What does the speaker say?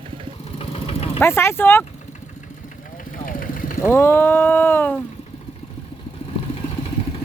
ไปสายสุก โอ้